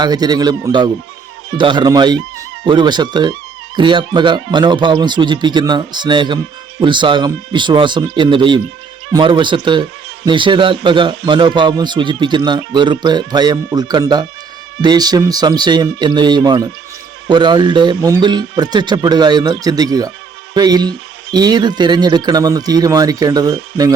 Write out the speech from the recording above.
സാഹചര്യങ്ങളും ഉണ്ടാകും. ഉദാഹരണമായി, ഒരു വശത്ത് ക്രിയാത്മക മനോഭാവം സൂചിപ്പിക്കുന്ന സ്നേഹം, ഉത്സാഹം, വിശ്വാസം എന്നിവയും മറുവശത്ത് നിഷേധാത്മക മനോഭാവം സൂചിപ്പിക്കുന്ന വെറുപ്പ്, ഭയം, ഉത്കണ്ഠ, ദേഷ്യം, സംശയം എന്നിവയുമാണ് ഒരാളുടെ മുമ്പിൽ പ്രത്യക്ഷപ്പെടുക എന്ന് ചിന്തിക്കുക. ഇവയിൽ ഏത് തിരഞ്ഞെടുക്കണമെന്ന് തീരുമാനിക്കേണ്ടത് നിങ്ങൾ.